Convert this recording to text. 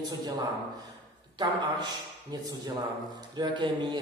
Něco dělám, kam až něco dělám, do jaké míry.